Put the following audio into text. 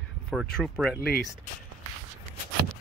For a trooper at least.